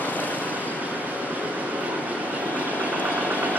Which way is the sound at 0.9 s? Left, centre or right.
Right.